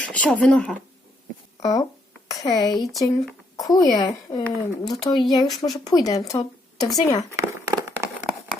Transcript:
Sio, wynocha. Okej, dziękuję. No to ja już może pójdę. To do widzenia.